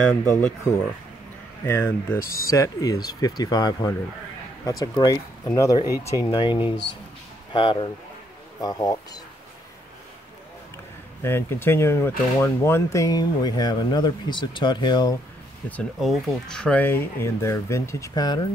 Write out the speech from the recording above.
And the liqueur. And the set is $5,500. That's a great, another 1890s pattern by Hawkes. And continuing with the 1-1 theme, we have another piece of Tuthill. It's an oval tray in their vintage pattern.